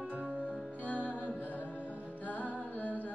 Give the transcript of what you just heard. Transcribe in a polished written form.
Ya da da da.